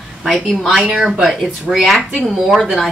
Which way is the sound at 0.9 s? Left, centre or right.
Centre.